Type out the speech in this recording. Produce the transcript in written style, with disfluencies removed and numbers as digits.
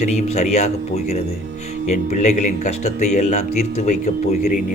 பிரச்சனையும் சரியாகப் போகிறது. என் பிள்ளைகளின் கஷ்டத்தை எல்லாம் தீர்த்து வைக்கப் போகிறேன்.